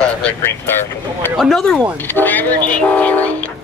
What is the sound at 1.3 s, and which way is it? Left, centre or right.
Speech, centre.